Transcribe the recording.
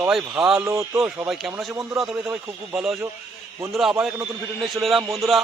সবাই ভালো তো? সবাই কেমন আছে বন্ধুরা? তবে সবাই খুব খুব ভালো আছো বন্ধুরা। আবার একটা নতুন ভিডিও নিয়ে চলে এলাম বন্ধুরা।